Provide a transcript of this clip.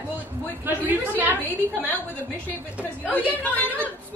Well, have you ever seen a baby come out with a misshapen? Because you come out with